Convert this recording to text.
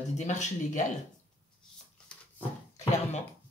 Des démarches légales, clairement.